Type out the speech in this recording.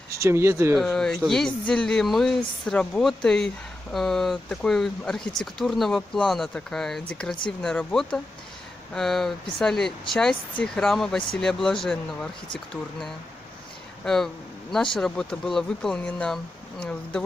С чем ездили? Ездили мы с работой такой архитектурного плана, такая декоративная работа. Писали части храма Василия Блаженного архитектурные. Наша работа была выполнена в довольно